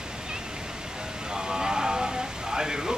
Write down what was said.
Nej, vil du nu?